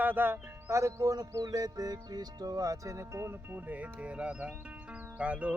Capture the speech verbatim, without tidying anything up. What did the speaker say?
সাদা, আর কোন ফুলেতে কৃষ্ণ আছেন, কোন ফুলেতে রাধা। কালো।